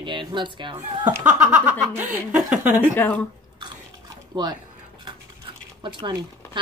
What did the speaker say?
Again. Let's go. With the thing again. Let's go. What? What's funny?